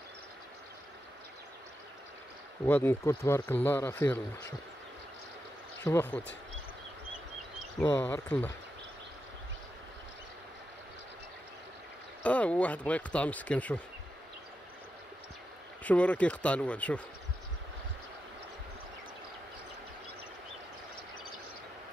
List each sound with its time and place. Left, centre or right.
2.6 s speech: centre
5.9 s speech: centre
7.8 s speech: centre
12.2 s speech: centre
15.8 s speech: centre